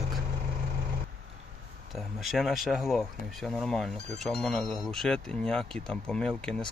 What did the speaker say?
Так, машина ще глохне, все нормально. Ключом можна заглушити, ніякі там помилки не.